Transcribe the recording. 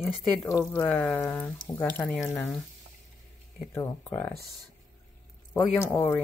Instead of hugasan niyo ng ito, crust. Huwag yung orange.